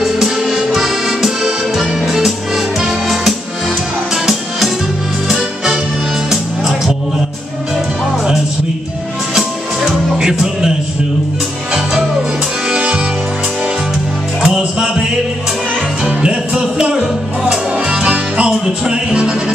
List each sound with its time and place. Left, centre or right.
0.0 s accordion: centre
4.1 s music: centre
9.3 s music: centre
11.7 s music: centre
14.4 s music: centre
16.1 s music: right